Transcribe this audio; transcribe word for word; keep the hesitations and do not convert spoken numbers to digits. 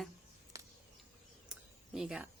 นี่ก็